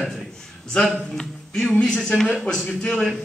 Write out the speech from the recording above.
За півмісяця ми освітили.